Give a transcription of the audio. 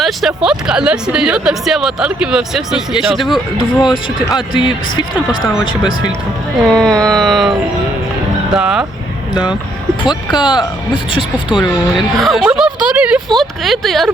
Дальше фотка, она всегда идет на все аватарки во всех Я ще соцсетях. Дивувалася, що ти. А, ти з фільтром поставила чи без фільтру? Да. Да. Фотка. Ми тут щось повторювали. Я не пам'ятаю, Мы повторили фотку этой.